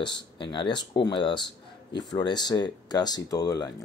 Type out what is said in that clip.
En áreas húmedas y florece casi todo el año.